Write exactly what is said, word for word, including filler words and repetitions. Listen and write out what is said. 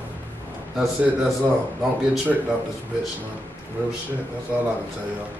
That's it, that's all. Don't get tricked out this bitch, man. Real shit. That's all I can tell y'all.